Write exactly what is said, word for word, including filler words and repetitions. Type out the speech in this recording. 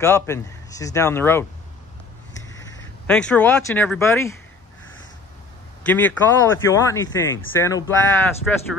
Up and she's down the road. Thanks for watching, everybody. Give me a call if you want anything. SanoBlast Restoration.